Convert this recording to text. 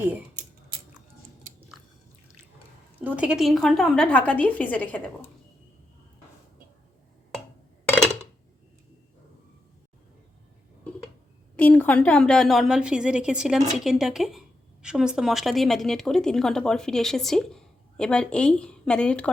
2 থেকে 3 ঘন্টা আমরা ঢাকা দিয়ে ফ্রিজে রেখে দেব। 3 ঘন্টা আমরা নর্মাল ফ্রিজে রেখেছিলাম চিকেনটাকে, সমস্ত মশলা দিয়ে ম্যারিনেট করে 3 ঘন্টা পর ফিরে এসেছি। এবার এই ম্যারিনেট।